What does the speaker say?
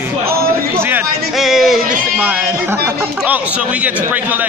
Ziad. Hey, Mystic Mine. Oh, so we get to break your leg.